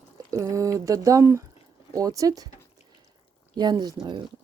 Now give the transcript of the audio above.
Додам оцет. Я не знаю.